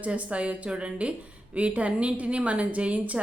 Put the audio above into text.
చేస్తాయో చూడండి. వీటన్నింటినీ మనం జయించాలి.